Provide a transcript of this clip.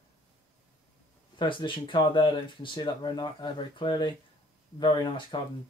First edition card there, I don't know if you can see that very clearly. Very nice card.